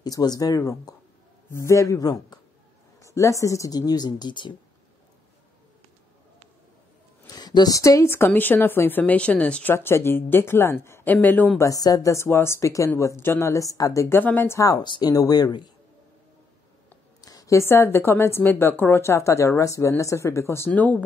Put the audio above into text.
It was very wrong. Very wrong. Let's listen to the news in detail. The State Commissioner for Information and Strategy, Declan Emelumba, said this while speaking with journalists at the Government House in Owerri. He said the comments made by Okorocha after the arrest were necessary because no